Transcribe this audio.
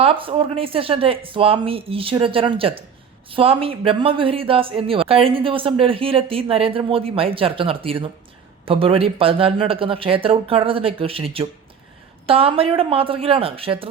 ബാപ്സ് ഓർഗനൈസേഷന്റെ സ്വാമി ഈശ്വരചരൺ ചത്ത്, സ്വാമി ബ്രഹ്മവിഹരിദാസ് എന്നിവർ കഴിഞ്ഞ ദിവസം ഡൽഹിയിലെത്തി നരേന്ദ്രമോദിയുമായി ചർച്ച നടത്തിയിരുന്നു. ഫെബ്രുവരി 14-ന് നടക്കുന്ന ക്ഷേത്ര ഉദ്ഘാടനത്തിലേക്ക് ക്ഷണിച്ചു. താമരയുടെ മാതൃകയിലാണ് ക്ഷേത്ര.